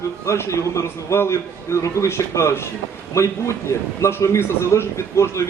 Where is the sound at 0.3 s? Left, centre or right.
Left.